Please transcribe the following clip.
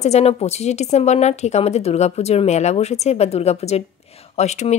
যেন 25শে ডিসেম্বর না, ঠিক আমাদের দুর্গাপুজোর মেলা বসেছে বা দুর্গাপুজোর অষ্টমীর।